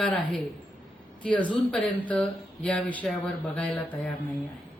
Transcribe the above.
आहे ती अजूनपर्यंत या विषयावर बघायला तयार नाही आहे.